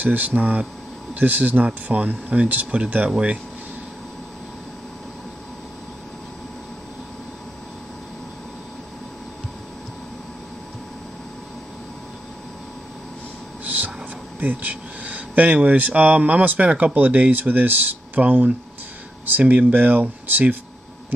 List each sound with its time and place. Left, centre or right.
0.0 s speech: right
13.7 s a sound: right
14.4 s speech: right